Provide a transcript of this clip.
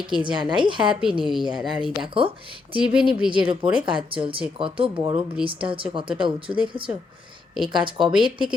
কে জানাই happy new year. আর এই দেখো ত্রিবেণী ব্রিজের ওপরে কাজ চলছে, কত বড় ব্রিজটা হচ্ছে, কতটা উঁচু দেখেছো। এই কাজ কবে থেকে।